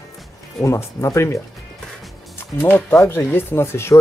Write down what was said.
У нас, например. Но также есть у нас еще